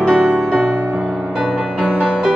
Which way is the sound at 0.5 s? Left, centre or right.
Right.